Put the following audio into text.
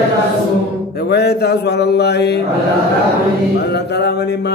وای تاسو علی الله، الله تعالی باندې.